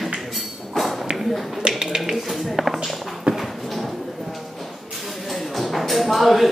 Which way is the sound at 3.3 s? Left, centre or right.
Right.